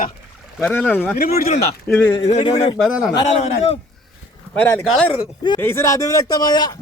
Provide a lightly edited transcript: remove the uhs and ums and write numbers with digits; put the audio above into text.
വരാലാണ്. ഇതിനെ പിടിച്ചിട്ടുണ്ടാ? ഇത് വരാലാണ്. വരാല്, വരാല്, വരാല്. കളയരുത്. അതിവിദഗ്ധമായ.